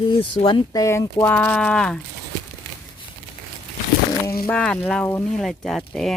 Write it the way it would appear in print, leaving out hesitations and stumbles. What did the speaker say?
คือสวนแตงกวา แตงบ้านเรานี่แหละจ้ะแต